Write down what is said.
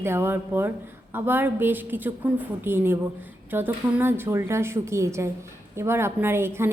দেওয়ার পর আবার বেশ কিছুক্ষণ ফুটিয়ে নেব, যতক্ষণ না ঝোলটা শুকিয়ে যায়। এবার আপনারা এখানে।